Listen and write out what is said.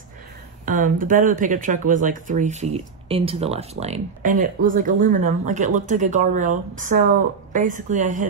The bed of the pickup truck was like 3 feet into the left lane, and it was like aluminum, like it looked like a guardrail. So basically I hit